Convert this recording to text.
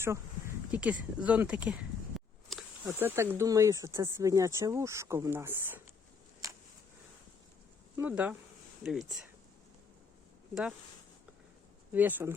Що тільки зонтики. А це так думаю, що це свиняче вушко в нас. Ну да, дивіться. Да. Вішанка.